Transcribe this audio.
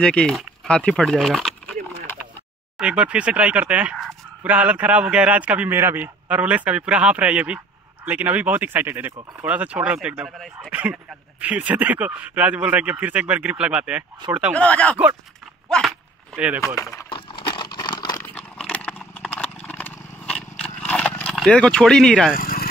कि हाथ ही फट जाएगा। एक बार फिर से ट्राई करते हैं। पूरा हालत ख़राब हो गया है राज का भी, मेरा भी और रोलेस का भी, पूरा हाँफ रहा है ये भी, लेकिन अभी बहुत एक्साइटेड है। देखो थोड़ा सा छोड़ रहा हूँ एकदम। फिर से देखो राज बोल रहा है कि फिर से एक बार ग्रिप लगवाते हैं, छोड़ता हूँ। ये देखो एकदम, ये देखो छोड़ ही नहीं रहा है।